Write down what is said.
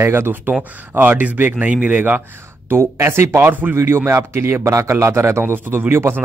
रहेगा दोस्तों, disc brake नहीं मिलेगा। तो ऐसे ही पावरफुल वीडियो मैं आपके लिए बनाकर लाता रहता हूं दोस्तों। तो वीडियो पसंद